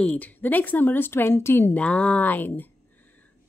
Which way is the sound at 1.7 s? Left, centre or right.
Left.